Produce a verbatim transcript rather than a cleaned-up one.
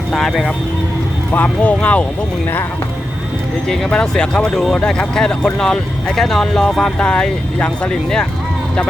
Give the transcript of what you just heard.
ตายไปครับ ความโง่เง่าของพวกมึงนะฮะ จริงๆก็ไม่ต้องเสือกเข้ามาดูได้ครับ แค่คนนอนไอ้แค่นอนรอความตายอย่างสลิมเนี่ยจะ